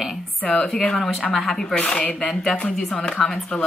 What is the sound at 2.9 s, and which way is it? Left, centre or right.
Speech, left.